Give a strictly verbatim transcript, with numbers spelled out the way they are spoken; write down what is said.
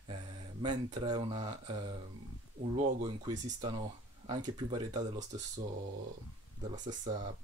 Eh, mentre una, eh, un luogo in cui esistano anche più varietà dello stesso, della stessa.